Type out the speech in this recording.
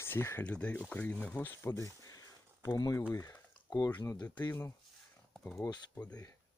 Всіх людей України, Господи, помилуй кожну дитину, Господи.